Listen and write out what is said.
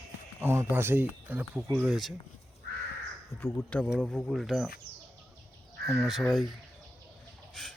আমার পাশেই একটা পুকুর রয়েছে। এই পুকুরটা বড় পুকুর, এটা আমরা সবাই।